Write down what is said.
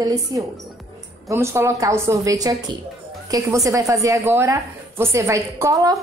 Delicioso. Vamos colocar o sorvete aqui. O que é que você vai fazer agora? Você vai colocar.